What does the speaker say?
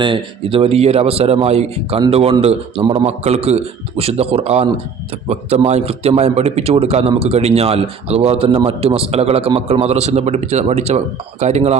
ഇത് വലിയൊരവസരമായി കണ്ടുകൊണ്ട് നമ്മുടെ മക്കൾക്ക് വിശുദ്ധ ഖുർആൻ വ്യക്തമായും കൃത്യമായും പഠിപ്പിച്ചു കൊടുക്കാൻ നമുക്ക് കഴിഞ്ഞാൽ, അതുപോലെ തന്നെ മറ്റു മസ്അലകളൊക്കെ മക്കൾ മദ്രസയിൽ നിന്ന് പഠിച്ച കാര്യങ്ങളാണ്.